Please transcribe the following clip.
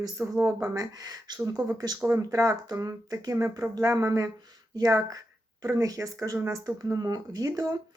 Суглобами, шлунково-кишковим трактом, такими проблемами, як про них я скажу в наступному відео.